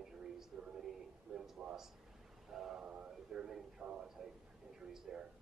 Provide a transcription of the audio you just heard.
Injuries, there were many limbs lost. There were many trauma type injuries there.